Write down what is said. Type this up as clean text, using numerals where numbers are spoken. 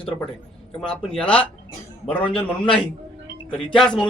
चित्रपट आहे. त्यामुळे आपण याला मनोरंजन म्हणून नाही तर इतिहास म्हणून.